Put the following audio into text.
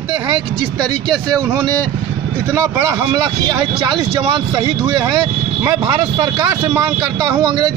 हैं कि जिस तरीके से उन्होंने इतना बड़ा हमला किया है, 40 जवान शहीद हुए हैं। मैं भारत सरकार से मांग करता हूं, अंग्रेज।